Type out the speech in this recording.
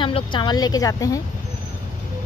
हम लोग चावल लेके जाते हैं।